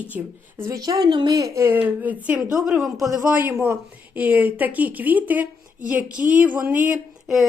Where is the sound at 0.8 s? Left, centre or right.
Right.